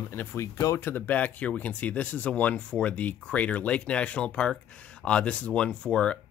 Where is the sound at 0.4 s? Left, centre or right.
Left.